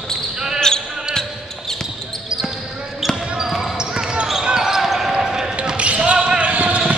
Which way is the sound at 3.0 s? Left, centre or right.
Centre.